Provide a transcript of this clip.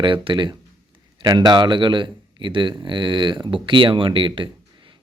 ത്തിൽ രണ്ടാളുകൾ ഇത് ബുക്ക് ചെയ്യാൻ വേണ്ടിയിട്ട്.